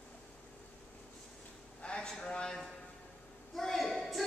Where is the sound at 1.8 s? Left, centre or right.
Centre.